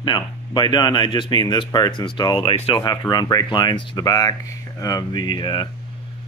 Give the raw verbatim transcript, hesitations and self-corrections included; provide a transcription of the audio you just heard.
Now, by done, I just mean this part's installed. I still have to run brake lines to the back of the uh,